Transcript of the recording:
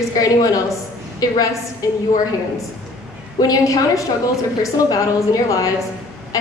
Or anyone else. It rests in your hands. When you encounter struggles or personal battles in your lives, I